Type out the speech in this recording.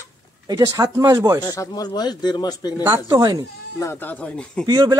এটা 7 মাস বয়স। হ্যাঁ, 7 মাস বয়স, 1.5 মাস প্রেগনেন্ট। দাঁত তো হয়নি? না, দাঁত হয়নি। পিওর।